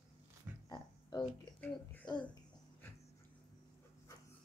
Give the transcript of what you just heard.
Okay okay okay.